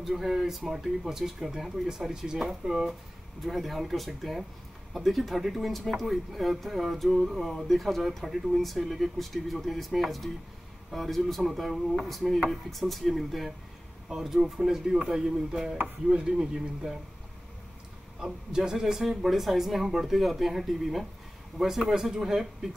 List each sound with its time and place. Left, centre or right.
0.0 s speech: centre
18.2 s speech: centre